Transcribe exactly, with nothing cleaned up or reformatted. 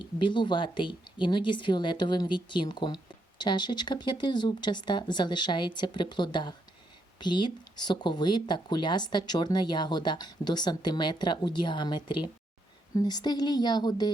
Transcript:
Білуватий, іноді з фіолетовим відтінком. Чашечка п'ятизубчаста, залишається при плодах. Плід – соковита, куляста чорна ягода до сантиметра у діаметрі. Нестиглі ягоди.